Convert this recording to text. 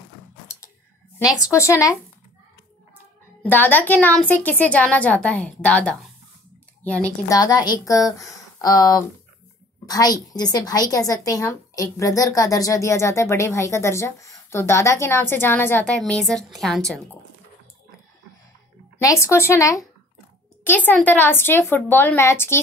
Next question है, दादा के नाम से किसे जाना जाता है? दादा यानी कि दादा एक भाई, जिसे भाई कह सकते हैं हम, एक ब्रदर का दर्जा दिया जाता है, बड़े भाई का दर्जा, तो दादा के नाम से जाना जाता है मेजर ध्यानचंद को। नेक्स्ट क्वेश्चन है, किस अंतर्राष्ट्रीय फुटबॉल मैच की